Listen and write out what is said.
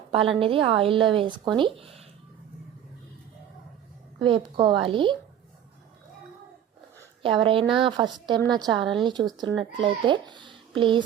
అప్పాలనేది ఆయిల్లో వేసుకొని వేపుకోవాలి. ఎవరైనా ఫస్ట్ టైం నా ఛానల్ని చూస్తున్నట్లయితే ప్లీజ్.